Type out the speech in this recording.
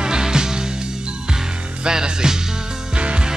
Fantasy.